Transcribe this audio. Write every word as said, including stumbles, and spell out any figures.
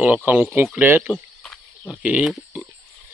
Colocar um concreto aqui.